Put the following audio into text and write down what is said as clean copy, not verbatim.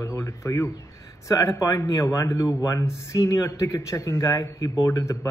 Will hold it for you. So at a point near Vandalur, one senior ticket checking guy, he boarded the